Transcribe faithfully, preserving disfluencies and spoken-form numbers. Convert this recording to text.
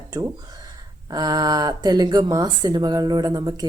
To. Telugu mass സിനിമകളിലൂടെ നമുക്ക്.